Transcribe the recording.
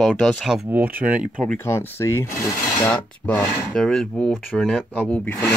Bowl does have water in it. You probably can't see with that, but there is water in it. I will be filling